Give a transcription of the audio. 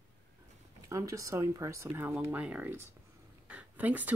I'm just so impressed on how long my hair is. Thanks to